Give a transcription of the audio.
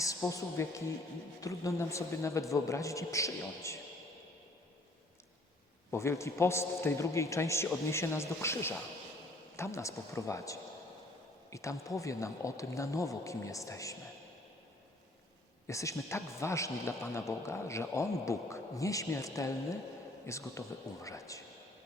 Sposób, w jaki trudno nam sobie nawet wyobrazić i przyjąć. Bo Wielki Post w tej drugiej części odniesie nas do krzyża. Tam nas poprowadzi. I tam powie nam o tym na nowo, kim jesteśmy. Jesteśmy tak ważni dla Pana Boga, że On, Bóg nieśmiertelny, jest gotowy umrzeć.